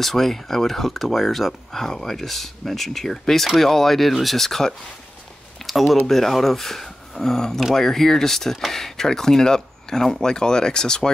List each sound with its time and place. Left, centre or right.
0.0 s speech: centre
5.7 s speech: centre